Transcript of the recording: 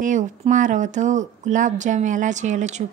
ఉప్మా రవ్వతో గులాబ్ జామ్ ఎలా చేయాలో.